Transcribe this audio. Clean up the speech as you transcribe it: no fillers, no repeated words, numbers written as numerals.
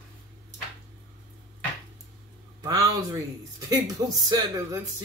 Boundaries. People said that let's